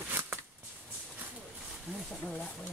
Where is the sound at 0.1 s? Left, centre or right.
Right.